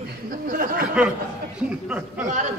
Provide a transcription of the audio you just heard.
A lot of